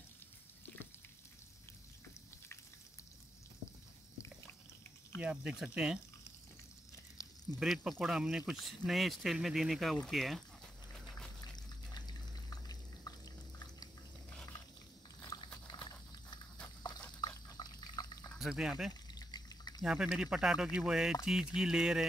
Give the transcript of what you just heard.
ये आप देख सकते हैं ब्रेड पकौड़ा हमने कुछ नए स्टाइल में देने का वो किया है। देख सकते हैं यहाँ पे मेरी पटाटो की वो है, चीज़ की लेयर है।